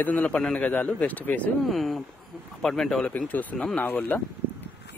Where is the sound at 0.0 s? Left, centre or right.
Left.